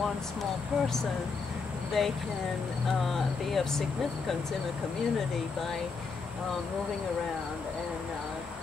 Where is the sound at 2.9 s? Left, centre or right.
Centre.